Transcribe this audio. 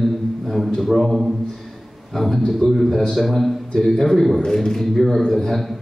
I went to Rome, I went to Budapest, I went to everywhere in Europe that had